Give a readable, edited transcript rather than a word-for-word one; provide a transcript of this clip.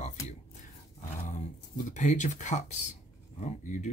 Off you. With the Page of Cups, well, you do.